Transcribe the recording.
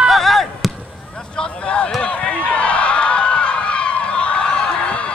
Hey, hey! Yes, Justin!